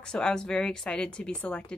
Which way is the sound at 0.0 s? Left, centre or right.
Centre.